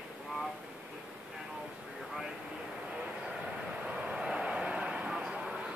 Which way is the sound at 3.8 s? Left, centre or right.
Right.